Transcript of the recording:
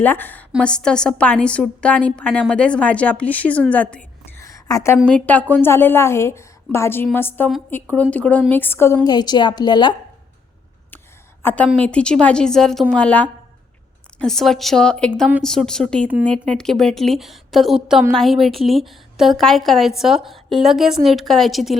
मस्त असं पाणी सुटतं आणि पाण्यामध्येच भाजी आपली शिजून जाते. आता मीठ टाकून झालेलं आहे. भाजी मस्त इकडून तिकडून मिक्स करून घ्यायची आहे आपल्याला. आता मेथीची भाजी जर तुम्हाला स्वच्छ एकदम सुटसुटीत नीटनेटकी भेटली तर उत्तम, नाही भेटली तर काय करायचं, लगेच नीट करायची तिला.